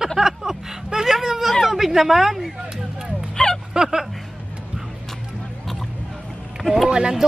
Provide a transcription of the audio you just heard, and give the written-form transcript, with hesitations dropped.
Pwede mo naman ng tubig naman. Oo, walang.